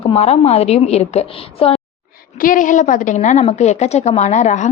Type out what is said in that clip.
மரம் மாதிரியும் இருக்குது. ஸோ கீரைகளை பார்த்துட்டிங்கன்னா நமக்கு எக்கச்சக்கமான ரகங்கள்.